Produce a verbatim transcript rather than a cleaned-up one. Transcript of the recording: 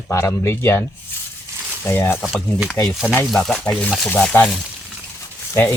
Parang blade yan. Kaya kapag hindi kayo sanay, baka kayo masugatan. Kaya.